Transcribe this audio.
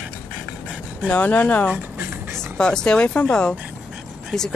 No, no, no. Stay away from Bo. He's a